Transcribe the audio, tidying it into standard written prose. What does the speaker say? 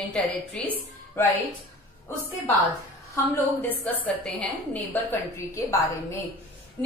Territories, right. उसके बाद हम लोग डिस्कस करते हैं नेबर कंट्री के बारे में।